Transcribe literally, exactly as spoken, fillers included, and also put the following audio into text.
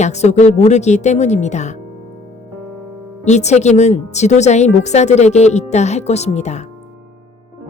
약속을 모르기 때문입니다. 이 책임은 지도자인 목사들에게 있다 할 것입니다.